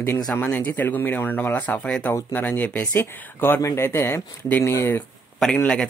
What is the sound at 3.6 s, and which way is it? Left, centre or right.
Speech, left.